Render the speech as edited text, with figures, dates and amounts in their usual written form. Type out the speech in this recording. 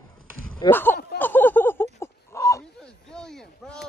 He's resilient, bro.